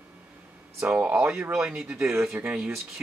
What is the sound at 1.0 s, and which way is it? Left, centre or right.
Speech, centre.